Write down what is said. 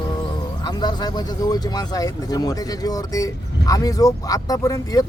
आमदार साहेबांच्या जवळचे माणसं आहेत, त्याच्यामुळे त्याच्या जीवावर ते आम्ही जो आत्तापर्यंत एक.